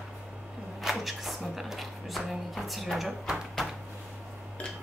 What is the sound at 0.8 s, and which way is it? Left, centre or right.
A woman's voice, centre.